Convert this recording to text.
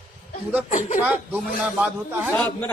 उधर परीक्षा 2 महीना बाद होता है।